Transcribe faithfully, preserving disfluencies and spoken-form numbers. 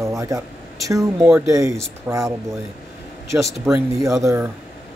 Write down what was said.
I got two more days probably just to bring the other.